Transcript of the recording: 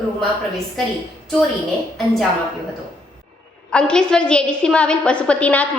ગૃહમાં પ્રવેશ કરી ચોરીને અંજામ આપ્યો હતો. અંકલેશ્વર જીઆઈડીસીમાં આવેલ પશુપતિનાથ.